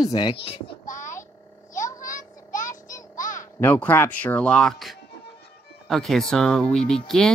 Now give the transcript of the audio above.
Music. Music by Johann Sebastian Bach. No crap, Sherlock. Okay, so we begin.